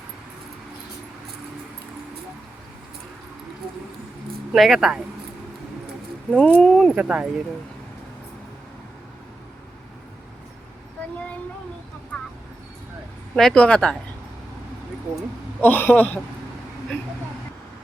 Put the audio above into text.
ไหนกระต่าย นู่นกระต่ายอยู่นู่น ตัวนี้มันไม่มีกระต่าย ไหนตัวกระต่าย ไม่โกง โอ้